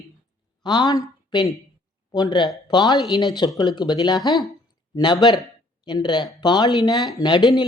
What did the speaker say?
ஆண், பெண் போன்ற பால் இன சொற்களுக்கு பதிலாக நபர் என்ற பாலின நடுநிலை.